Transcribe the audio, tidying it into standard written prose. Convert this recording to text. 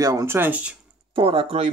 Białą część. Pora kroimy.